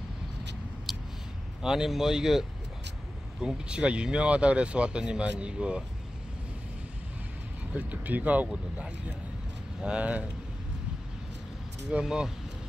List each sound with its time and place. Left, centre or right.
0.9 s a sound: centre
1.6 s speech: centre
7.7 s speech: right
9.8 s speech: right
11.9 s speech: centre